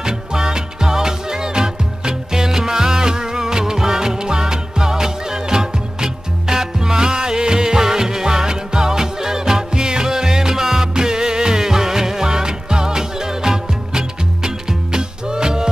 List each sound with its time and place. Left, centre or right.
0.0 s music: centre